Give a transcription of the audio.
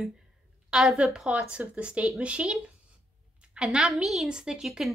other parts of the state machine. And that means that you can